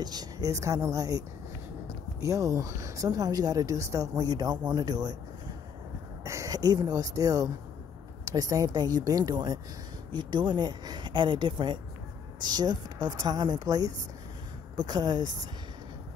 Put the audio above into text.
It's kind of like, yo, sometimes you got to do stuff when you don't want to do it. Even though it's still the same thing you've been doing, you're doing it at a different shift of time and place because